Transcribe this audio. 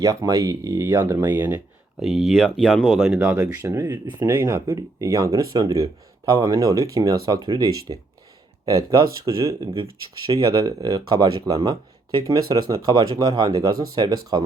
Yakmayı, yandırmayı yani yanma olayını daha da güçlendiriyor. Üstüne ne yapıyor? Yangını söndürüyor. Tamamen ne oluyor? Kimyasal türü değişti. Evet, gaz çıkışı ya da kabarcıklanma. Tepkime sırasında kabarcıklar halinde gazın serbest kalması.